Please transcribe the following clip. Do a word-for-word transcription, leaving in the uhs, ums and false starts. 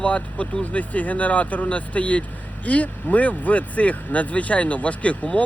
потужності генератор у нас стоїть. І ми в цих надзвичайно важких умовах.